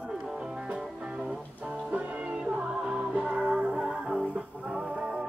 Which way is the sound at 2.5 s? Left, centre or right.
Right.